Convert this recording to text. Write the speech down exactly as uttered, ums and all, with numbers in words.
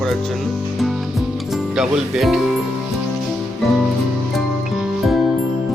করার জন্য double bed.